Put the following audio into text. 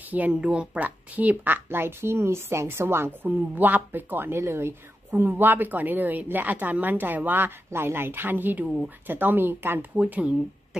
ทียนดวงประทีปอะไรที่มีแสงสว่างคุณวับไปก่อนได้เลย คุณว่าไปก่อนได้เลย และอาจารย์มั่นใจว่าหลาย ๆ ท่านที่ดูจะต้องมีการพูดถึงตะ